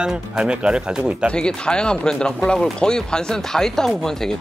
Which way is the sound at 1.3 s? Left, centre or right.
Centre.